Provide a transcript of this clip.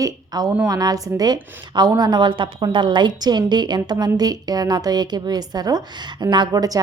అవును అనాల్సిందే. అవును అన్న వాళ్ళు తప్పకుండా లైక్ చేయండి. ఎంతమంది నాతో ఏకీభవిస్తారో నాకు కూడా.